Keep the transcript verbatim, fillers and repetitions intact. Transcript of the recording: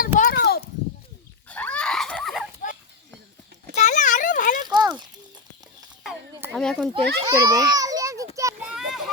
আমি এখন টেস্ট করব।